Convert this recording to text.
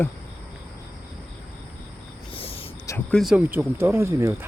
접근성이 조금 떨어지네요.